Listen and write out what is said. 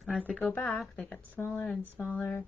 And as they go back, they get smaller and smaller.